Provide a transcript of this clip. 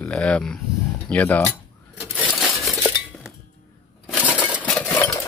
Gelem. Ya toh.